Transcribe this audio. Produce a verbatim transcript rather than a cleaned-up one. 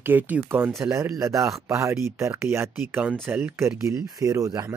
Executive counsellor Ladakh पहाड़ी तरक्कियाती council Kargil Feroz Ahmad.